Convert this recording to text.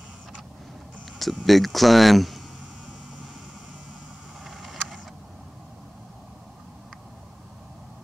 It's a big climb.